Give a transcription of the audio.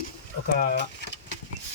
ఒక.